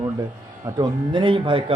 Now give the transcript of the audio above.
കൊണ്ട് മറ്റൊന്നിനെയും ഭയക്കാൻ.